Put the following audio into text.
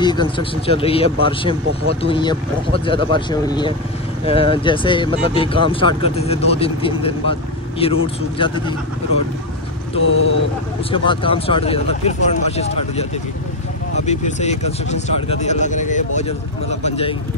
ये कंस्ट्रक्शन चल रही है, बारिशें बहुत हुई हैं, बहुत ज़्यादा बारिशें हुई हैं। जैसे मतलब ये काम स्टार्ट करते थे 2 दिन 3 दिन बाद ये रोड सूख जाती थी रोड, तो उसके बाद काम स्टार्ट हो जाता था, फिर फ़ौरन बारिशें स्टार्ट हो जाती थी। अभी फिर से ये कंस्ट्रक्शन स्टार्ट कर दिया, अल्लाह करेगा ये बहुत जल्द मतलब बन जाएगी।